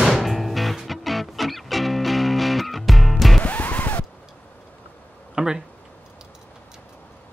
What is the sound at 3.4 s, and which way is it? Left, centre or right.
Music, left.